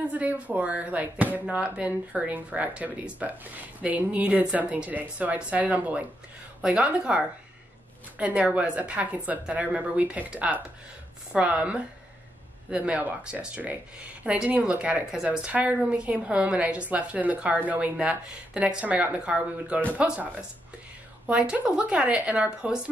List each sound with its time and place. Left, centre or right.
0.0 s a woman's voice: centre